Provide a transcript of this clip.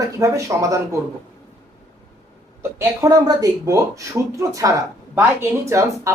কিভাবে সমাধান করব। তো এখন আমরা দেখব সূত্র ছাড়া by any chance.